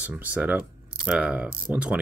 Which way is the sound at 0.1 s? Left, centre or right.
Centre.